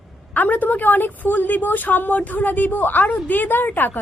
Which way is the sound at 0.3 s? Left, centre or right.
Left.